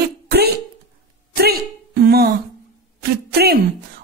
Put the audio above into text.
क्रि त्रि म, कृत्रिम।